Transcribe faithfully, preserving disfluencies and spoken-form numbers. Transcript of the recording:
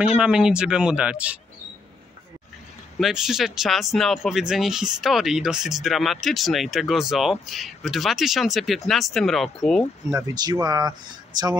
My nie mamy nic, żeby mu dać. No i przyszedł czas na opowiedzenie historii dosyć dramatycznej tego zoo. W dwa tysiące piętnastym roku nawiedziła całą